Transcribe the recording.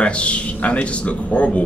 And they just look horrible.